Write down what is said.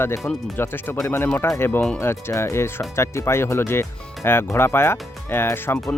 দেখুন যথেষ্ট পরিমাণে মোটা এবং এর চারটি পায়ে হলো যে ঘোড়া পায়া, সম্পূর্ণ।